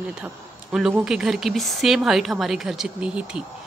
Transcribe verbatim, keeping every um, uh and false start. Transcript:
था। उन लोगों के घर की भी सेम हाइट हमारे घर जितनी ही थी।